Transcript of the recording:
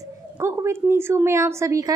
Cook with Nishu में आप सभी का।